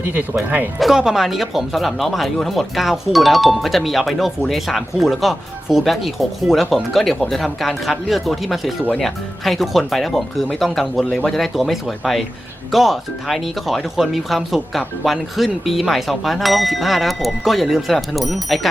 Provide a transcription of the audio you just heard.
ที่สวยๆให้ ก็ประมาณนี้ครับผมสำหรับน้องมหานกยูงทั้งหมด 9 คู่นะครับผมก็จะมี albino full red 3คู่แล้วก็ full black อีก 6 คู่แล้วผมก็เดี๋ยวผมจะทำการคัดเลือกตัวที่มันสวยๆเนี่ยให้ทุกคนไปนะผมคือไม่ต้องกังวลเลยว่าจะได้ตัวไม่สวยไป ก็สุดท้ายนี้ก็ขอให้ทุกคนมีความสุขกับวันขึ้นปีใหม่ 2565 นะครับผมก็อย่าลืมสนับสนุนไอไก่